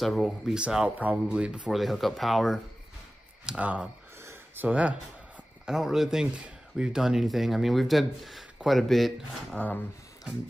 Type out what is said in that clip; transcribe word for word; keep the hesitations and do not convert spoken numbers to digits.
Several weeks out probably before they hook up power. Um, so yeah, I don't really think we've done anything. I mean, we've done quite a bit. Um, I'm